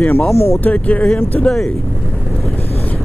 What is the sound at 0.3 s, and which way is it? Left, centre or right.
Speech, left.